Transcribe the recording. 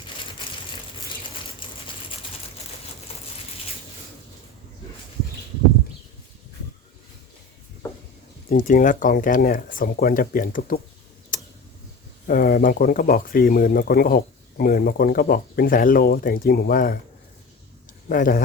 จริงๆ แล้วกรองแก๊สเนี่ยสมควรจะเปลี่ยนทุกๆบางคนก็บอก40,000บางคนก็60,000บางคนก็บอกเป็นแสนโล แต่จริงๆผมว่า น่าจะ